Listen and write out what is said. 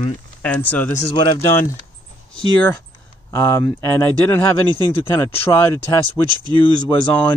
And so this is what I've done here. And I didn't have anything to kind of try to test which fuse was on.